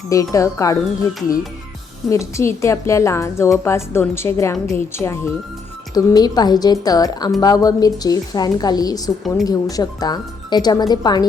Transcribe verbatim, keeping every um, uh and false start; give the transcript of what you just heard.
देठं काढून घेतली. मिरची इथे आपल्याला जवळपास दोनशे ग्रॅम घ्यायची आहे. तुम्ही पाहिजे तर आंबा व मिरची फॅनखाली सुकवून घेऊ शकता. याच्यामध्ये पाणी.